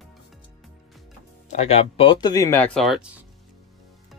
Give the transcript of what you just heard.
I got both the VMAX arts.